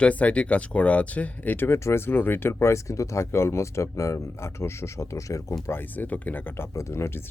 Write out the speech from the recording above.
সাইডে কাজ করা আছে। এই টাইপের ড্রেসগুলো রিটেল প্রাইস কিন্তু থাকে অলমোস্ট আপনার 1800-1700 এরকম প্রাইসে। তো কেনাকাটা আপনাদের জন্য।